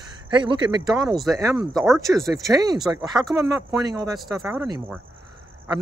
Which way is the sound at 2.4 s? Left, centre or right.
Centre.